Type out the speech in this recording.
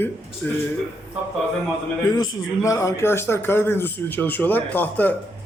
Çıtır çıtır, taptaze malzemeler. Görüyorsunuz bunlar arkadaşlar Karadeniz usulü çalışıyorlar. Evet. Tahta.